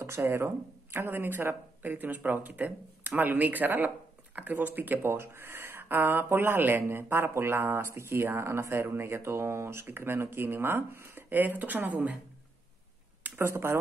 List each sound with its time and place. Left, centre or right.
0.0 s speech: right
13.2 s speech: right